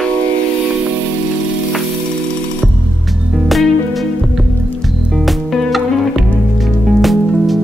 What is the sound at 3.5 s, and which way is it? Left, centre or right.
Music, centre.